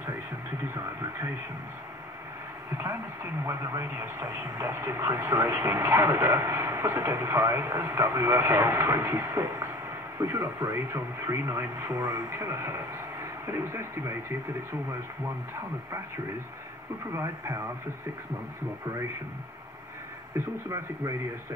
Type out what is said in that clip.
To desired locations. The clandestine weather radio station destined for installation in Canada was identified as WFL 26, which would operate on 3940 kilohertz, and it was estimated that its almost 1 ton of batteries would provide power for 6 months of operation. This automatic radio station